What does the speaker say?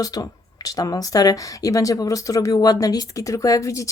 Prostu, czy tam monstery, i będzie po prostu robił ładne listki, tylko jak widzicie,